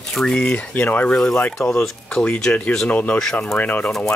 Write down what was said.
3, you know, I really liked all those collegiate. Here's an old Knowshon Moreno. I don't know why